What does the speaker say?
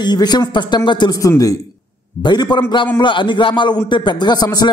ఈ విషయం స్పష్టంగా తెలుస్తుంది. బైరిపురం గ్రామంలో అన్ని గ్రామాలు ఉంటే పెద్దగా సమస్యలే.